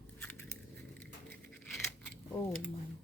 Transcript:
Oh my.